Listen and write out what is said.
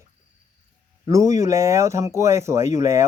รู้อยู่แล้วทำกล้วยสวยอยู่แล้ว